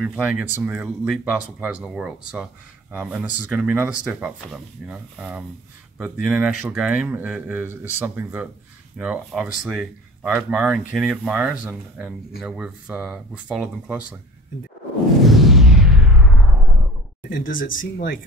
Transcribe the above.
Been playing against some of the elite basketball players in the world. So, and this is going to be another step up for them. But the international game is something that, obviously I admire and Kenny admires, and we've followed them closely. And does it seem like